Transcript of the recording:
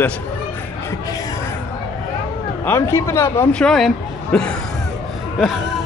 This. I'm keeping up. I'm trying.